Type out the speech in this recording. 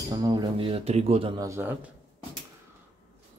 Установлен где-то 3 года назад.